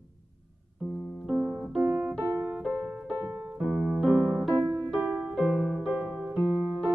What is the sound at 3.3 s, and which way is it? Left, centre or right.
Keyboard, centre.